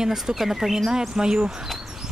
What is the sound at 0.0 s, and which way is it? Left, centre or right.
Speech, centre.